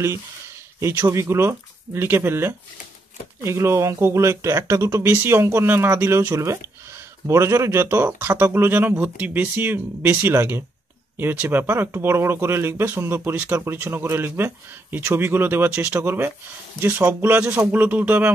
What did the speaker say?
এই ছবিগুলো লিখে ফেললে, এগুলো অঙ্কগুলো একটু একটা দুটো বেশি অঙ্ক না দিলেও চলবে, বড় জোর যত খাতাগুলো যেন ভর্তি বেশি বেশি লাগে, এই হচ্ছে ব্যাপার। একটু বড় বড় করে লিখবে, সুন্দর পরিষ্কার পরিচ্ছন্ন করে লিখবে, এই ছবিগুলো দেওয়ার চেষ্টা করবে। যে সবগুলো আছে সবগুলো তুলতে হবে।